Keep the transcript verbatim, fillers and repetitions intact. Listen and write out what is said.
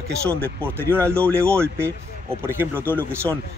Que son de posterior al doble golpe, o por ejemplo todo lo que son